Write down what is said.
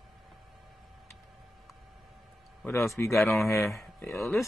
What else we got on here? Yo, this.